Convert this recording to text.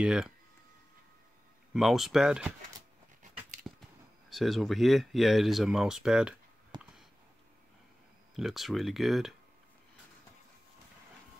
Mouse pad. It says over here, yeah, it is a mouse pad. Looks really good.